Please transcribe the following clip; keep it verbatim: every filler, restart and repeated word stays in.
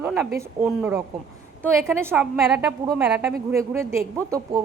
না বেশ অন্যরকম। তো এখানে সব মেলাটা, পুরো মেলাটা আমি ঘুরে ঘুরে দেখবো। তো।